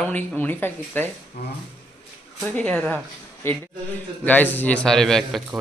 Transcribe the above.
हुनी पैक कीता है। हाँ। यार गाइस ये सारे बैग पैक हो।